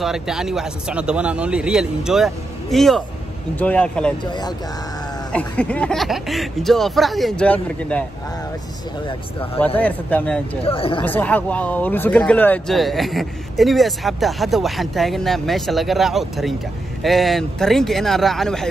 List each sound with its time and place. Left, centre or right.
0.0 s speech: centre
4.2 s speech: centre
5.3 s speech: centre
9.8 s speech: centre
10.6 s speech: left
11.1 s speech: centre